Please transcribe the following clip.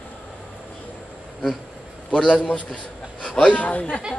Ah, por las moscas. ¡Ay!